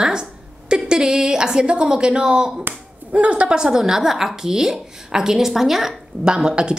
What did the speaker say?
Haciendo como que no está pasado nada. Aquí en España, vamos, aquí.